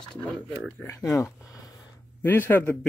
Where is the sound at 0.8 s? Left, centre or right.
Left.